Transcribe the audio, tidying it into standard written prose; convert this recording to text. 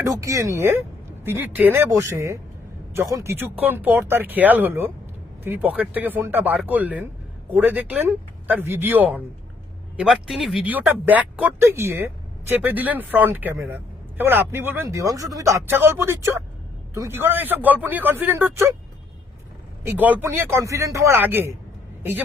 ঢুকিয়ে নিয়ে তিনি ট্রেনে বসে যখন কিছুক্ষণ পর তার খেয়াল হলো, তিনি পকেট থেকে ফোনটা বার করলেন, করে দেখলেন তার ভিডিও অন। এবার তিনি ভিডিওটা ব্যাক করতে গিয়ে চেপে দিলেন ফ্রন্ট ক্যামেরা। এবার আপনি বলবেন, দেবাংশু তুমি তো আচ্ছা গল্প দিচ্ছ, তুমি কি করে এইসব গল্প নিয়ে কনফিডেন্ট হচ্ছ? এই গল্প নিয়ে কনফিডেন্ট হওয়ার আগে এই যে